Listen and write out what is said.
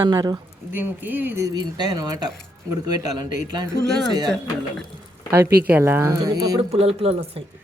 అన్నారు. దీనికి ఇది వింటాయి అనమాట, ఉడకబెట్టాలంటే ఇట్లాంటివి తీసేయాలి పుల్లలు. అవి పీకేలా? తినేటప్పుడు పుల్లలు పుల్లలు వస్తాయి.